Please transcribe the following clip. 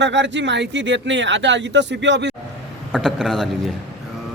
प्रकारची माहिती देत नाही. आता इथं CP office अटक करण्यात आलेली आहे.